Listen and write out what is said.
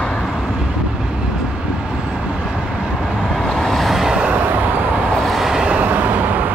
(no speech)